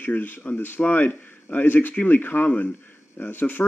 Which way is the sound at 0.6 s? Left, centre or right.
Left.